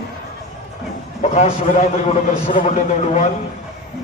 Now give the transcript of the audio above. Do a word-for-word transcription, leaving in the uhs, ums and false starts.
മഹാശിവരാത്രിയുടെ ദർശനമുണ്ട് നേടുവാൻ.